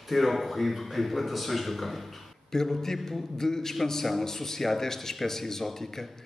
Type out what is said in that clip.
Ter ocorrido em plantações de eucalipto. Pelo tipo de expansão associada a esta espécie exótica,